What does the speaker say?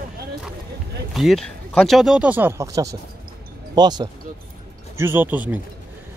Бир канча деп атасыңар акчасы? Баасы 130 000.